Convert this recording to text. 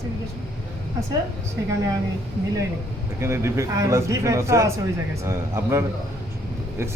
আছে, সেখানে আমি মিলাইনি। এখানে ডিফেক্ট আর ডিফেক্টও ক্লাসিফিকেশন আছে। আছে ওই জায়গায়। হ্যাঁ, আপনার।